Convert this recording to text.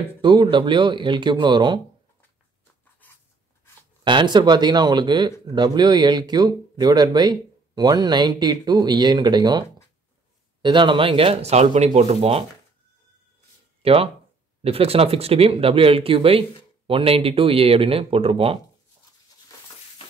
2WL கியூப்னு வரும். Answer பார்த்தீங்கன்னா உங்களுக்கு WL cube divided by 192 EIன்னு கிடைக்கும். இதுதான் நம்ம இங்கே சால்வ் பண்ணி போட்டிருப்போம். ஓகேவா? Deflection of fixed beam WL cube by 192 EI அப்படின்னு போட்டிருப்போம்.